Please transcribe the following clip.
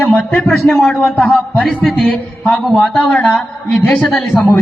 ಮತ್ತೆ ಪ್ರಶ್ನೆ ಮಾಡುವಂತಹ ಪರಿಸ್ಥಿತಿ ಹಾಗೂ ವಾತಾವರಣ ಈ ದೇಶದಲ್ಲಿ ಸಂಭವಿಸಿದೆ.